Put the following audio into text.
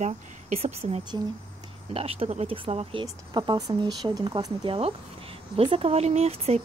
И собственной тени. Да, что-то в этих словах есть. Попался мне еще один классный диалог. Вы заковали меня в цепь.